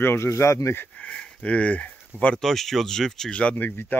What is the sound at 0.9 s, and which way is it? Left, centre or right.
Speech, centre.